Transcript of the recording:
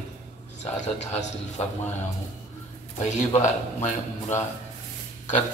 सादत हासिल फरमाया हूँ। पहली बार मैं उम्रा कर।